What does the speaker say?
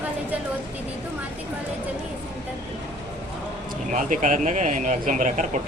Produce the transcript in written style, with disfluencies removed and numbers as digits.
ಕಾಲೇಜಲ್ಲಿ ಓದ್ತಿದ್ದಿದ್ದು, ಮಾಲತಿ ಕಾಲೇಜಲ್ಲಿ ಸೆಂಟರ್. ಈ ಮಾಲತಿ ಕಾಲೇಜ್ನಾಗ ನೀನು ಎಕ್ಸಾಮ್ ಬರೋಕಾರ ಕೊಟ್ಟು.